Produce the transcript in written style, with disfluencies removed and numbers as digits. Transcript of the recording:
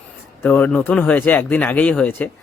তো নতুন হয়েছে, একদিন আগেই হয়েছে।